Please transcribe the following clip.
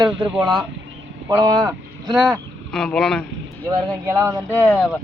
எடுத்துகிட்டு போகலாம். போகலாமா? போகலாண்ணே. இங்கே பாருங்க, இங்கெல்லாம் வந்துட்டு.